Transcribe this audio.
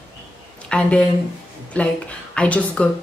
And then like I just got